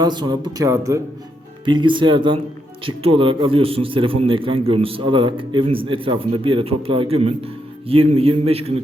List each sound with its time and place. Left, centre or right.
0.0 s a man's voice: centre